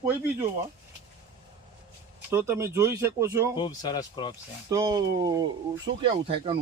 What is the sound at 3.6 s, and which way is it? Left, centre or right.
Speech, centre.